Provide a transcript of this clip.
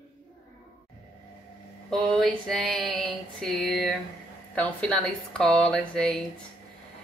Oi, gente. Então, fui lá na escola, gente.